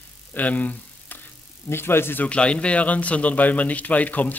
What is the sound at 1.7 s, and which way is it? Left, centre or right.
Speech, left.